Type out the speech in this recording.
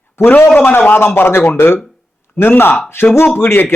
പുരോഗമനവാദം പറഞ്ഞുകൊണ്ട് നിന്ന ഷിബു പീഡിയയ്ക്ക്.